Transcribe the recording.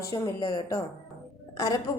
ആവശ്യമില്ല കേട്ടോ. അരപ്പ്.